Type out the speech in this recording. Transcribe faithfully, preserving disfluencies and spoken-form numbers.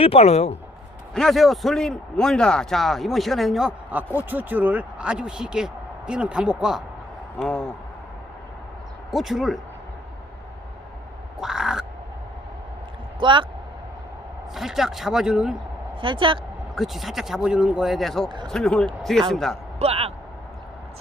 제일 빨라요. 안녕하세요, 솔림 농원입니다. 자, 이번 시간에는요, 아, 고추줄을 아주 쉽게 띄는 방법과 어, 고추를 꽉 꽉 살짝 잡아주는, 살짝 그치, 살짝 잡아주는 거에 대해서 설명을 드리겠습니다. 꽉.